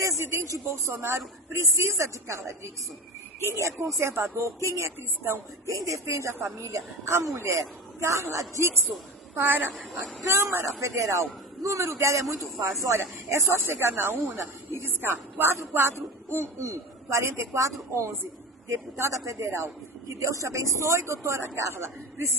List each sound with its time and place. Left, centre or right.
0.0 s a man's voice: right
9.4 s a woman's voice: right